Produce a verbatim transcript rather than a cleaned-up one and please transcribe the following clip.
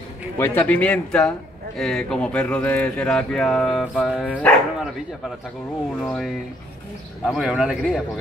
Pues esta pimienta, eh, como perro de terapia, es una maravilla para estar con uno y vamos, es una alegría porque